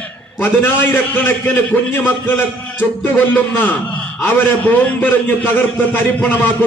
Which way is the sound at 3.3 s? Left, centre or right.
Left.